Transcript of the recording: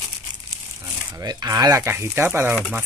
Vamos a ver. Ah, la cajita para los más